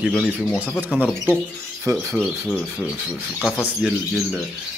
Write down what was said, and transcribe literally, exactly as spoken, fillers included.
كيبان لي في المواصفات كنردو في في في في، في، في القفص ديال ديال.